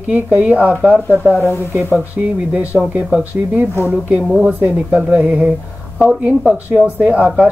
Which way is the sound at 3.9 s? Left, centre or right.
Centre.